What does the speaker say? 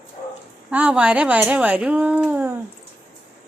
ആ വര വര വരൂ.